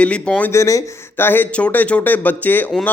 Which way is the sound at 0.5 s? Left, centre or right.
Left.